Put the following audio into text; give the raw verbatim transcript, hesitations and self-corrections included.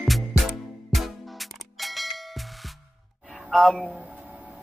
Um,